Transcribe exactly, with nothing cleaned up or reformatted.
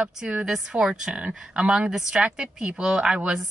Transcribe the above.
Up to this fortune. Among distracted people, I was.